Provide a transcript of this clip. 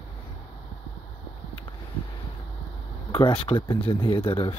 Grass clippings in here that have